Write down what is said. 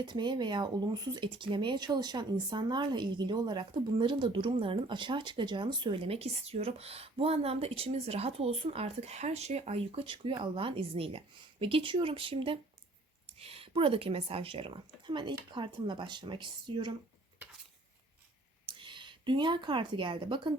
Etmeye veya olumsuz etkilemeye çalışan insanlarla ilgili olarak da bunların da durumlarının açığa çıkacağını söylemek istiyorum. Bu anlamda içimiz rahat olsun, artık her şey ayyuka çıkıyor Allah'ın izniyle. Ve geçiyorum şimdi buradaki mesajlarıma. Hemen ilk kartımla başlamak istiyorum. Dünya kartı geldi. Bakın.